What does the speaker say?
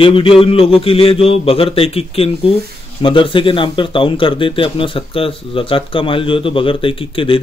ये वीडियो इन लोगों के लिए जो बगैर तहकीक के इनको मदरसे के नाम पर ताउन कर देते, अपना सदका ज़कात का माल जो है तो बगैर तहकीक के दे।